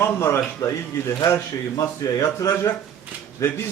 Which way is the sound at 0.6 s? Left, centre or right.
Left.